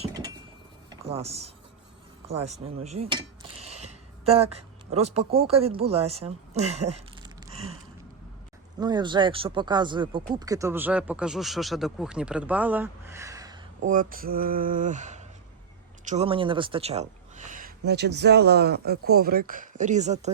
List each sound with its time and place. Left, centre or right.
0.0 s cutlery: centre
0.9 s a sound: centre
2.4 s speech: centre
6.7 s a sound: centre
8.8 s speech: centre
13.8 s speech: right